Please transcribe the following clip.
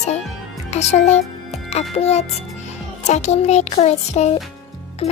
চাই। আসলে আপনি আজ যাকে ইনভাইট করেছিলেন।